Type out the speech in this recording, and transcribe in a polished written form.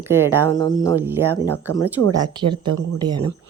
കേടാവുന്നൊന്നുമില്ല. പിന്നെ ഒക്കെ നമ്മൾ ചൂടാക്കിയെടുത്തതും കൂടിയാണ്.